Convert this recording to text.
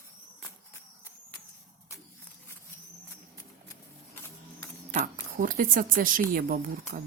Так, Хортиця — це ще є Бабурка.